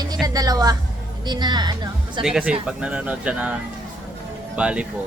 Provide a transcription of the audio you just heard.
Hindi na dalawa. Hindi na ano. Hindi kasi pag nanonood siya ng volleyball,